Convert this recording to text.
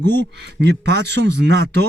Nie patrząc na to,